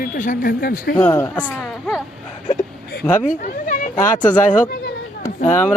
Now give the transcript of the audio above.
হ্যাঁ, ভাবি, আচ্ছা যাই হোক, আমরা।